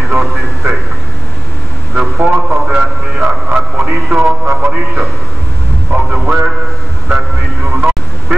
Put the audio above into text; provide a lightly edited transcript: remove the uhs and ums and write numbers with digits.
Jesus' sake. The force of the admonition of the word that we do not.